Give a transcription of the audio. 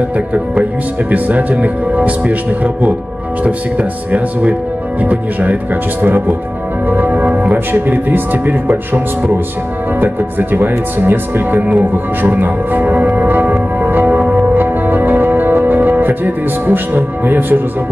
Так как боюсь обязательных и спешных работ, что всегда связывает и понижает качество работы. Вообще беллетрист теперь в большом спросе, так как затевается несколько новых журналов. Хотя это и скучно, но я все же забыл.